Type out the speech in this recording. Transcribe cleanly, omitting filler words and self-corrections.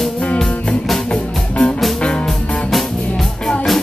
Away, yeah, away, yeah.